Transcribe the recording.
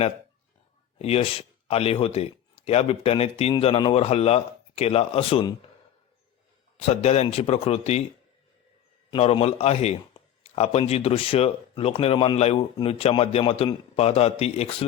यश आले होते. या बिबट्याने तीन जणांवर हल्ला केला असून सध्या त्यांची प्रकृती नॉर्मल आहे. आपण जी दृश्य लोकनिर्माण लाईव्ह न्यूजच्या माध्यमातून पाहत आहात ती.